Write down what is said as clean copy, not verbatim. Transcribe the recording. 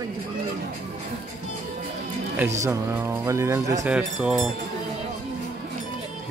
Ci sono quelli del deserto.